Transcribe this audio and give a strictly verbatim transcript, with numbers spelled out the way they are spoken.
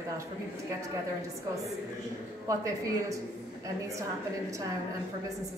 That for people to get together and discuss what they feel uh, needs to happen in the town and for businesses.